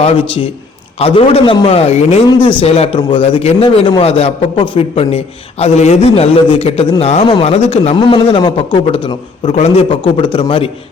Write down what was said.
பாவிச்சு அதோடு நம்ம இணைந்து செயலாற்றும் போது அதுக்கு என்ன வேணுமோ அதை அப்பப்போ ஃபீட் பண்ணி அதில் எது நல்லது கெட்டதுன்னு நம்ம மனதை நம்ம பக்குவப்படுத்தணும். ஒரு குழந்தைய பக்குவப்படுத்துகிற மாதிரி.